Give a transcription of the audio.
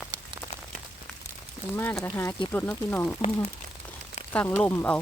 ได้มาแล้วก็หาเก็บโลดเนาะพี่น้อง ตั้งร่มเอา